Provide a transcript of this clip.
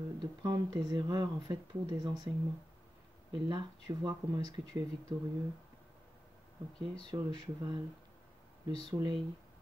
De prendre tes erreurs en fait pour des enseignements. Et là, tu vois comment est-ce que tu es victorieux. Ok, sur le cheval, le soleil.